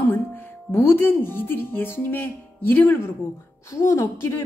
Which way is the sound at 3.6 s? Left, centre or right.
Left.